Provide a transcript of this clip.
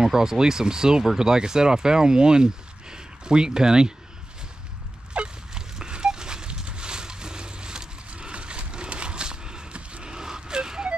Across at least some silver, because like I said, I found one wheat penny.